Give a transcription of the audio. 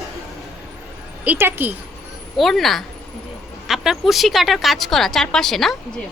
এটা কি ওড়না? আপনার কুর্সি কাটার কাজ করা চারপাশে না?